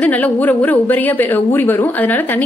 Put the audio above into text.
நல்லா ஊற ஊற உபரியா ஊறி வரும். அதனால தண்ணி